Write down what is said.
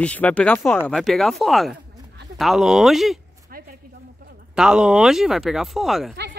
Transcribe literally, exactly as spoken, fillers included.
Ixi, vai pegar fora, vai pegar fora. Tá longe. Tá longe, vai pegar fora.